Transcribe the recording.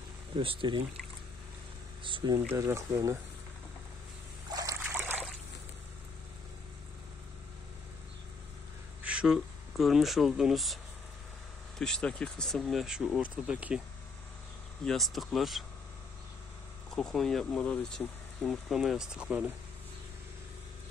Göstereyim suyun berraklığını. Şu görmüş olduğunuz dıştaki kısım ve şu ortadaki yastıklar kokon yapmalar için yumurtlama yastıkları.